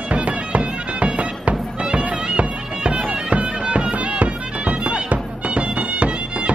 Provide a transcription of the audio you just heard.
(no speech)